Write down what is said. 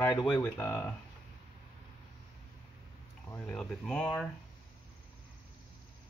Right away with a little bit more.